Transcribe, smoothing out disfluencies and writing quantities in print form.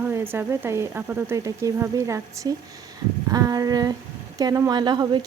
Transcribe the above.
হয়ে যাবে, তাই আপাতত এটাকে এভাবেই রাখছি। আর কেন ময়লা হবে?